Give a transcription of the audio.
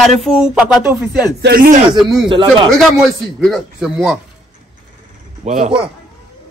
Carrefour Kpakpato officiel. C'est nous. C'est nous. C'est là-bas. Regarde-moi ici. Regarde, c'est moi. Voilà. C'est quoi?